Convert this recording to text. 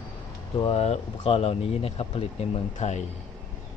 ตัวอุปกรณ์เหล่านี้นะครับผลิตในเมืองไทย